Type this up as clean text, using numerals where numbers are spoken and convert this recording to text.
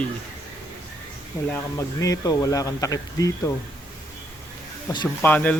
Wala kang magneto, wala kang takip dito. Tapos yung panel.